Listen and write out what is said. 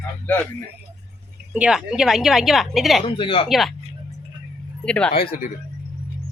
இங்க வா, இங்க வா, இங்க வா, இங்க வா நிதினே, இங்க வா, இங்கிட்டு வா. ஹாய் சொல்லிடு.